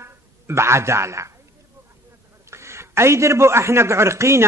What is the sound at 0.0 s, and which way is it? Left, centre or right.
Speech, right.